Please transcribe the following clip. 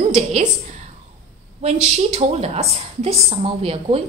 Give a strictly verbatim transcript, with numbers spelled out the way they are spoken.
Days when she told us this summer we are going.